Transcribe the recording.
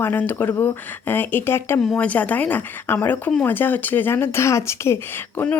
আনন্দ করব। এটা একটা মজা, তাই না? আমারও খুব মজা হচ্ছিলো জানো তো আজকে। কোনো।